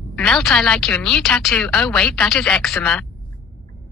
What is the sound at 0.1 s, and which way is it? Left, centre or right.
Speech, centre.